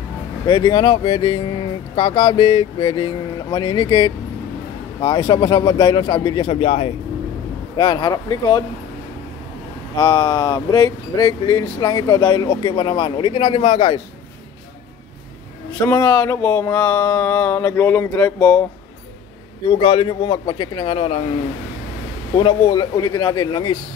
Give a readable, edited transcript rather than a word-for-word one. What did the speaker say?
Pwedeng ano, pwedeng kakabig, pwedeng maninikit. Isa pa sa dahilan sa aberya sa biyahe. Yan, harap likod. Brake, linis lang ito dahil okay pa naman. Ulitin natin mga guys. Sa mga ano po, mga naglo-long drive po, yung ugali nyo po magpa-check ng ano, ng una po, ulitin natin, langis.